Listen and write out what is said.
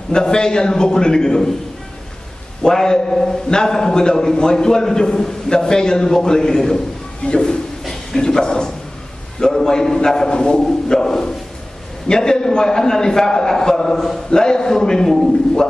Nga feeñal lu bokk la li nga gëm. Waaye naafeq gu ndaw gi mooy ci wàllu jëf nga feeñal lu bokk la li nga gëm ci jëf, du ci pas-pas. Loolu mooy naafeq bu ndaw. Ñetteel bi mooy anna nifaaq al akbar la yasduru min mumin wa.